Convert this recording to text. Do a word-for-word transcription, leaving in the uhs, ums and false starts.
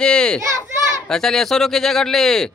जी। चलिए शुरू कीजिए गडली।